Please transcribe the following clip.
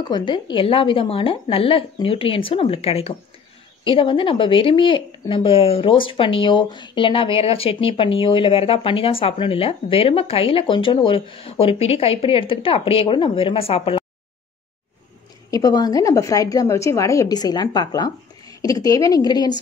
வந்து எல்லா விதமான நல்ல நியூட்ரியன்ஸும் நம்மளுக்கு கிடைக்கும். இதை வந்து நம்ம வெறுமையே நம்ம ரோஸ்ட் பண்ணியோ இல்லைன்னா வேறு ஏதாவது சட்னி பண்ணியோ இல்லை வேறு ஏதாவது பண்ணி தான் சாப்பிடணும்னு இல்லை. வெறுமை கையில் கொஞ்சோண்டு ஒரு பிடி கைப்பிடி எடுத்துக்கிட்டு அப்படியே கூட நம்ம வெறுமை சாப்பிடலாம். இப்போ வாங்க நம்ம ஃப்ரைட் கிராமை வச்சு வடை எப்படி செய்யலான்னு பார்க்கலாம். இதுக்கு தேவையான இன்க்ரீடியன்ஸ்.